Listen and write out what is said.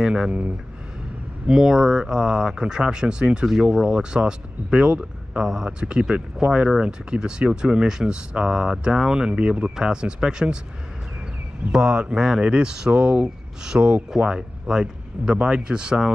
And more contraptions into the overall exhaust build to keep it quieter and to keep the CO2 emissions down and be able to pass inspections. But man, it is so quiet. Like, the bike just sounds.